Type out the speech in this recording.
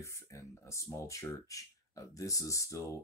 In a small church. This is still